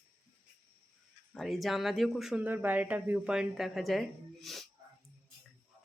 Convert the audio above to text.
আর এই জানলা দিয়েও খুব সুন্দর বাইরেটা ভিউ পয়েন্ট দেখা যায়।